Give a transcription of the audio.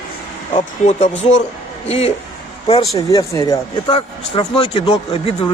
Обход, обзор і перший верхній ряд. І так, штрафной кидок обидві.